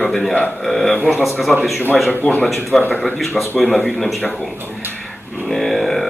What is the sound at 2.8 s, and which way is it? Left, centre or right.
Speech, left.